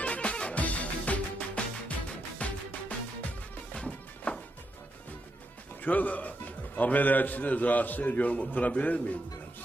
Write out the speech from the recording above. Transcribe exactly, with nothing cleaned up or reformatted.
Çok affedersiniz, rahatsız ediyorum. Oturabilir miyim biraz?